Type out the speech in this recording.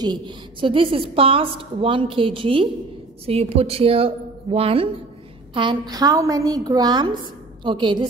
So this is past 1 kg. So you put here 1. And how many grams? Okay, this